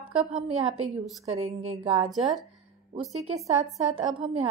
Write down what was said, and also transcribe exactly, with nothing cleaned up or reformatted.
Cup हम यहाँ पे यूज़ करेंगे गाजर। उसी के साथ साथ अब हम यहाँ।